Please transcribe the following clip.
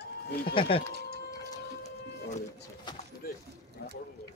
बिल्कुल।